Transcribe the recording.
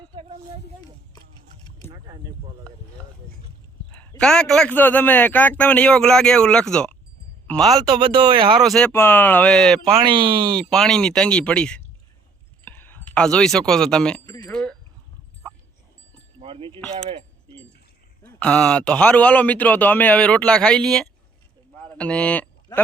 કાંક લખજો તમે, કાંક તમને યોગ લાગે એવું લખજો. માલ તો બધો એ સારો છે, પણ હવે પાણીની તંગી પડી છે. આ જોઈ શકો છો તમે. હા, તો સારું, હાલો મિત્રો, તો અમે હવે રોટલા ખાઈ લઈએ અને.